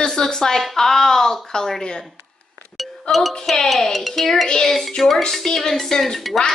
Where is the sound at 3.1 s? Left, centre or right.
Centre.